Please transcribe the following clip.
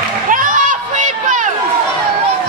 Bora lá, Filipe!